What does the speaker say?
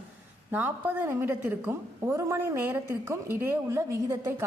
40 நிமிடத்திற்கும் 1 மணி நேரத்திற்கும் இடையே உள்ள விகிதத்தை.